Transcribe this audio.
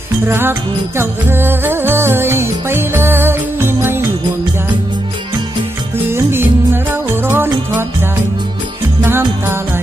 รักเจ้าเอ๋ยไปเลยไม่ห่วงใย พื้นดินเราร้อนทอดใจ น้ำตาไหล